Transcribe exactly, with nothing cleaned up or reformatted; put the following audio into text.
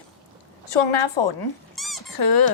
ช่วงหน้าฝน คือ